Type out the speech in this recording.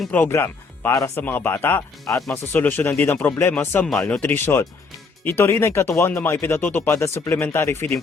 Program para sa mga bata at masusolusyonan din ang problema sa malnutrition. Ito rin ay katuwang ng mga ipinatutupad na supplementary feeding.